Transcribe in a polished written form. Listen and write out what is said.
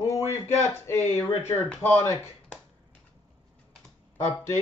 We've got a Richard Panik update.